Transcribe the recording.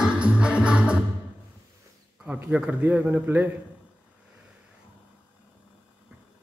खाकी का कर दिया है मैंने प्ले।